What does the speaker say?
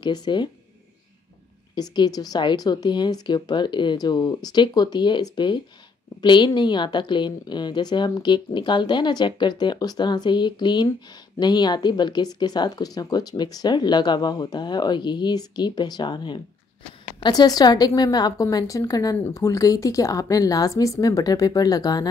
से इसके जो साइड्स होती हैं, इसके ऊपर जो स्टिक होती है, इस पर प्लेन नहीं आता। क्लीन जैसे हम केक निकालते हैं ना, चेक करते हैं, उस तरह से ये क्लीन नहीं आती, बल्कि इसके साथ कुछ ना कुछ मिक्सचर लगा हुआ होता है और यही इसकी पहचान है। अच्छा, स्टार्टिंग में मैं आपको मेंशन करना भूल गई थी कि आपने लाजमी इसमें बटर पेपर लगाना।